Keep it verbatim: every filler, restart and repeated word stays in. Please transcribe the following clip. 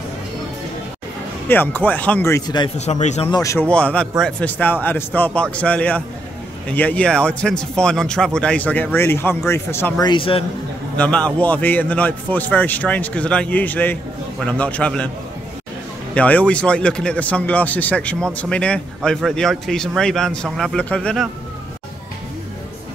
Yeah, I'm quite hungry today for some reason. I'm not sure why. I've had breakfast out at a Starbucks earlier. And yet, yeah, I tend to find on travel days I get really hungry for some reason, no matter what I've eaten the night before. It's very strange because I don't usually when I'm not traveling. Yeah, I always like looking at the sunglasses section once I'm in here, over at the Oakley's and Ray-Bans, so I'm gonna have a look over there now.